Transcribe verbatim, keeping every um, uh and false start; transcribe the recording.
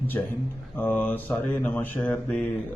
جے ہند۔ ا، سارے نواں شہر دے۔